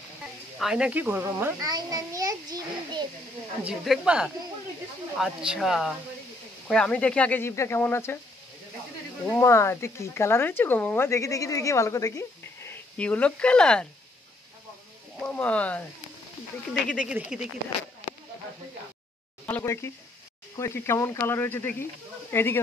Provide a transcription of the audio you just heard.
আয়না কি করবো মা? আয়না নিয়ে জিম দেখবো। জিভ দেখবা? আচ্ছা, কই আমি দেখি আগে জিভটা কেমন আছে। ওমা, এতে কি কালার হয়েছে গো মামা? দেখি দেখি দেখি, ভালো করে দেখি। ইয়েলো কালার মামা। দেখি দেখি দেখি দেখি দেখি, ভালো করে দেখি, কই কি কেমন কালার হয়েছে দেখি এদিকে।